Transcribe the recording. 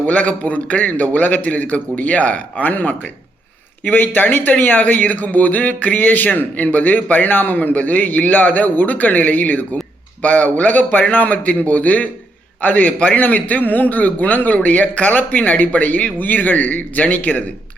உலகப் பொருட்கள், இந்த உலகத்தில் இருக்கக்கூடிய ஆன்மாக்கள், இவை தனித்தனியாக இருக்கும்போது கிரியேஷன் என்பது, பரிணாமம் என்பது இல்லாத ஒடுக்க நிலையில் இருக்கும். உலக பரிணாமத்தின் போது அது பரிணமித்து மூன்று குணங்களுடைய கலப்பின் அடிப்படையில் உயிர்கள் ஜனிக்கிறது.